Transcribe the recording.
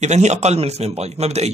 إذا هي أقل من 2 pi مبدئيا.